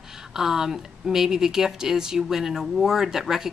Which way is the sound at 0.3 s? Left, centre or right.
Centre.